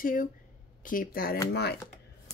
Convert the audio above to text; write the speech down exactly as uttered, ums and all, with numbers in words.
To keep that in mind.